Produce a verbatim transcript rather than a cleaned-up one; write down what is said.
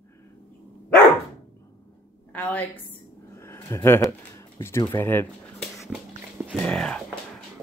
Alex. What you doing, fathead? Yeah.